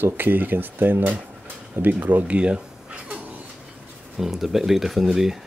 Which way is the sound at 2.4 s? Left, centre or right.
Right.